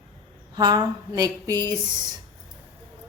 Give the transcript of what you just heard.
हा neck piece.